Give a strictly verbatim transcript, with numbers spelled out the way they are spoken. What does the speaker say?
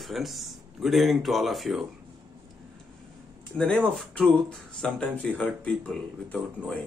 Friends, good evening to all of you. In the name of truth, sometimes we hurt people without knowing.